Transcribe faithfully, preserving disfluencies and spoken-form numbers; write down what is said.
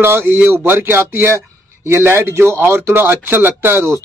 थोड़ा ये उभर के आती है ये लाइट जो, और थोड़ा अच्छा लगता है दोस्तों।